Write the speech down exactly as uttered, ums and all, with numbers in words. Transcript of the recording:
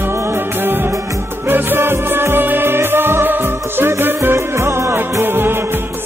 ප්‍රශංසා වේවා ශුද්ධ.